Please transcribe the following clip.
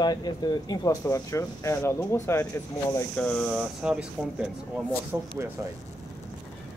Side is the infrastructure, and the lower side is more like service contents or more software side.